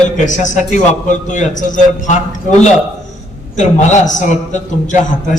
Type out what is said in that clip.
कशासाठी वापरतो याचं जर भान ठेवलं तर मला असं वाटतं तुमच्या हाता.